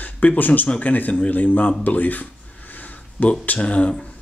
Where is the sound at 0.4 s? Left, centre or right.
Left.